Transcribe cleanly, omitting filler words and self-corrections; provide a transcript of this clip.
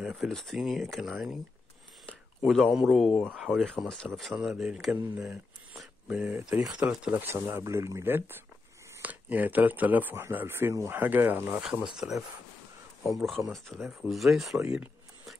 فلسطيني كنعاني، وده عمره حوالي 5000 سنة، لأن كان بتاريخ 3000 سنة قبل الميلاد، يعني 3000 وإحنا 2000 وحاجة، يعني 5000، عمره 5000. وازاي إسرائيل؟